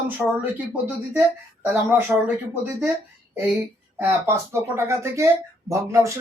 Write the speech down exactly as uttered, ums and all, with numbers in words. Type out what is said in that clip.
সরলরৈখিক পদ্ধতিতে। তাহলে আমরা সরলরৈখিক পদ্ধতিতে এই পাঁচ লক্ষ টাকা থেকে ভগ্নাংশের।